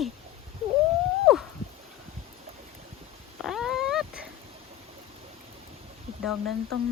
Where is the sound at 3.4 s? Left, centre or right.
Centre.